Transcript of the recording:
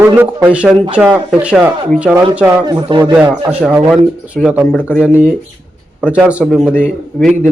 निवडणूक पैशांच्या पेक्षा विचारांचा महत्त्व द्या, असे आवाहन सुजात आंबेडकर यांनी प्रचार सभेमध्ये वेग दिला.